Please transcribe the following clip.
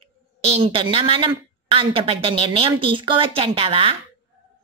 ఇంతున్న మనం అంత పెద్ద నిర్ణయం తీసుకోవచ్చంటావా?